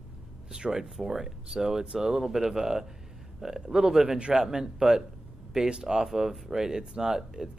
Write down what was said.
destroyed for it. So it's a little bit of entrapment, but based off of, right, it's not.